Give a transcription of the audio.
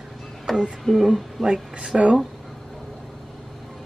Go through like so.